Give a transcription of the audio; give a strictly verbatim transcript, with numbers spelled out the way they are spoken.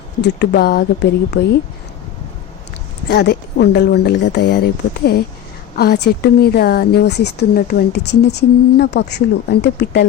జుట్టు బాగా పెరిగిపోయి అదే ఉండలు ఉండలుగా తయారైపోతే, ఆ చెట్టు మీద నివసిస్తున్నటువంటి చిన్న చిన్న పక్షులు, అంటే పిట్టలు.